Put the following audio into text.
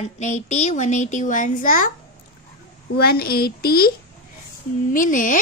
180, 180 ones are 180 minutes.